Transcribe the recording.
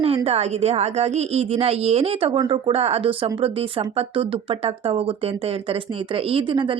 ಆಗಿದೆ. ಹಾಗಾಗಿ ಈ ದಿನ ಏನೇ ತಗೊಂಡ್ರು ಕೂಡ ಅದು ಸಮೃದ್ಧಿ, ಸಂಪತ್ತು ದುಪ್ಪಟ್ಟಾಗ್ತಾ ಹೋಗುತ್ತೆ ಅಂತ ಹೇಳ್ತಾರೆ ಸ್ನೇಹಿತರೆ. ಈ ದಿನದಲ್ಲಿ.